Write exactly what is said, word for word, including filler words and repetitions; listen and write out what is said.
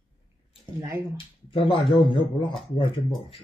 你来一个吧。这辣椒你要不辣，锅还真不好吃。